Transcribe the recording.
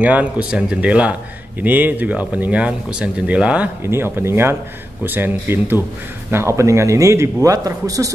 Kusen jendela. Ini juga openingan kusen jendela, ini openingan kusen pintu. Nah, openingan ini dibuat terkhusus.